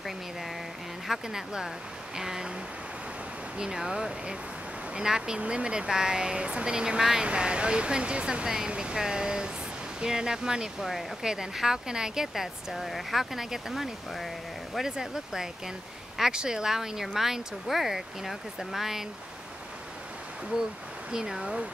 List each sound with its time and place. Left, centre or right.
1.0 s speech: centre
3.5 s speech: centre
14.9 s speech: centre
21.1 s speech: centre